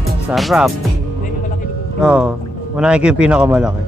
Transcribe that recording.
Sarap. Oo. Unahin ko yung pinakamalaki.